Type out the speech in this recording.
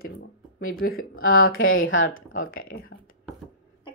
Maybe okay, hard. Okay, hard.